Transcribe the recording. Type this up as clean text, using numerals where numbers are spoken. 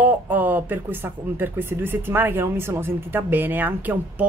Per queste 2 settimane che non mi sono sentita bene, anche un po'